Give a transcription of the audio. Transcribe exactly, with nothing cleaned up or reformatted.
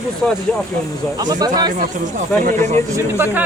Bu sadece Afyon'umuza. Ama bakarsanız Sayın İl Emniyet Müdürümüzün Şimdi bakar.